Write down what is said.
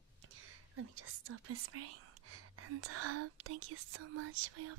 Let me just stop whispering. And Herb, thank you so much for your.